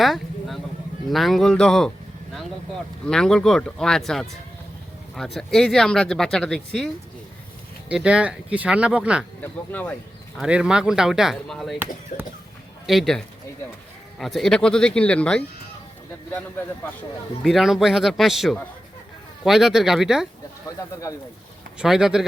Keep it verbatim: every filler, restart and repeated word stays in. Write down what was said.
নাঙ্গলদহ, নাঙ্গলকোট। ও আচ্ছা আচ্ছা আচ্ছা। এই যে আমরা যে বাচ্চাটা দেখছি, এটা কি ষাঁড় না বকনা? এটা বকনা ভাই। আর এর মা কোনটা? ওইটা? এর মা হলো এইটা। এইটা। এইটা মা। আচ্ছা, এটা কত দিয়ে কিনলেন ভাই? এটা বিরানব্বই হাজার পাঁচশো ভাই। বিরানব্বই হাজার পাঁচশো। কয় দাঁতের গাভীটা? এটা ছয় দাঁতের গাভী ভাই। ছয় দাঁতের।